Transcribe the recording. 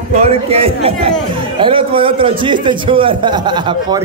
Porque el otro chiste, chuga.